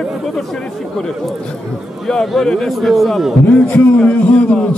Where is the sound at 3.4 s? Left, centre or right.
Centre.